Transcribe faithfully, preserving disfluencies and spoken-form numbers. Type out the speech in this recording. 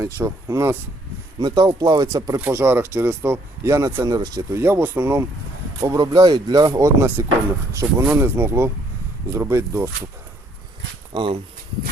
Що у нас метал плавиться при пожарах, через то я на це не розчитую. Я в основному обробляю для от насікомих, щоб воно не змогло зробити доступ. А.